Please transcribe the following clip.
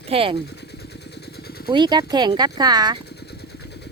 แข่ง ปุ๋ยกัดแข่งกัดขา